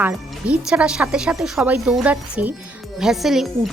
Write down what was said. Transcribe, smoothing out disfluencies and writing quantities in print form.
আর ভিড় ছাড়ার সাথে সাথে সবাই দৌড়াচ্ছি ভেসেলে।